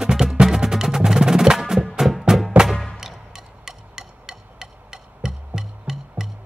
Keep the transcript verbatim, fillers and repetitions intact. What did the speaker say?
(no speech)